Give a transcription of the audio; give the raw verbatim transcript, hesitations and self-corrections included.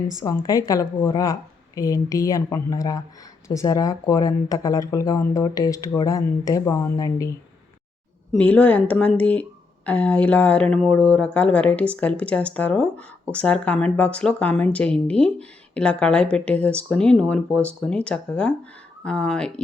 వంకాయ కలగూర ఏంటి అనుకుంటున్నారా? చూసారా కూర ఎంత కలర్ఫుల్గా ఉందో, టేస్ట్ కూడా అంతే బాగుందండి. మీలో ఎంతమంది ఇలా రెండు మూడు రకాల వెరైటీస్ కలిపి చేస్తారో ఒకసారి కామెంట్ బాక్స్లో కామెంట్ చేయండి. ఇలా కళాయి పెట్టేసేసుకొని నూనె పోసుకొని చక్కగా.